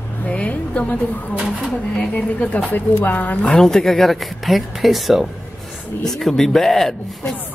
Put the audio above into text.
Ven, tómate un coffee para que veas qué rico el café cubano. I don't think I got a peso. This could be bad.